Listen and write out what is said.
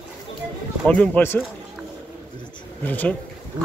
Объем кайсы? 1.3.